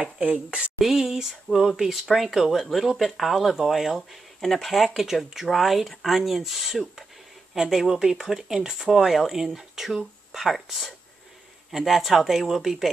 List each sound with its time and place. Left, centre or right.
0.0 s speech: right
0.7 s speech: centre